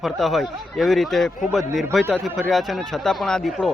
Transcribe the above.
ફરતા હોય એવી રીતે ખૂબ જ નિર્ભયતાથી ફરી રહ્યા છે અને છતાં પણ આ દીપડો.